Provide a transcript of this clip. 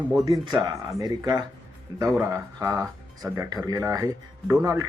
मोदींचा अमेरिका दौरा हा सध्या ठरलेला आहे. डोनाल्ड.